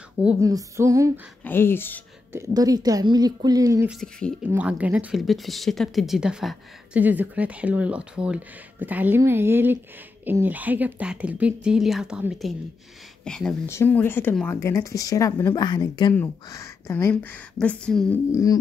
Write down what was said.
وبنصهم عيش تقدري تعملي كل اللي نفسك فيه. المعجنات في البيت في الشتاء بتدي دفى، بتدي ذكريات حلوة للأطفال، بتعلمي عيالك ان الحاجة بتاعت البيت دي ليها طعم تاني. إحنا بنشم ريحة المعجنات في الشارع بنبقى هنتجنوا، تمام؟ بس.